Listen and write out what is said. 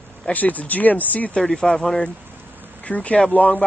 Actually, it's a GMC 3500 crew cab long.